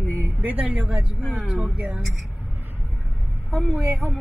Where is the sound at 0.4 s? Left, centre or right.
Right.